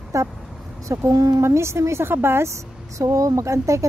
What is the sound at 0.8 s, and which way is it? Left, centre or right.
A woman's voice, right.